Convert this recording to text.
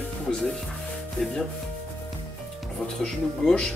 Posez, eh bien, votre genou gauche.